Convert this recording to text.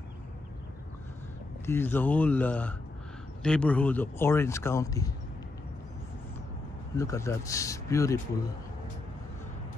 This is the whole neighborhood of Orange County. Look at that, it's beautiful.